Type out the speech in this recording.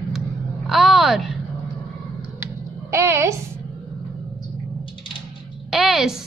R, S, S.